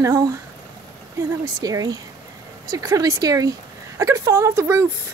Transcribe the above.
No. Man, that was scary. It was incredibly scary. I could have fallen off the roof.